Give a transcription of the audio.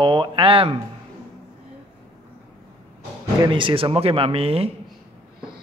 O M。OK，你写什么给妈咪？